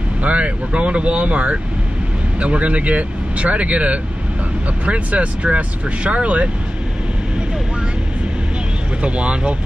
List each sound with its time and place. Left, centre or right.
0.2 s speech: right
9.0 s speech: right